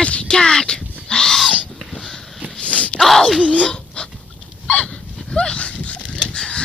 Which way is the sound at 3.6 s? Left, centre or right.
Left.